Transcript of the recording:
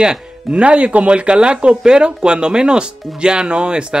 Nadie como el Calaco, pero cuando menos ya no está.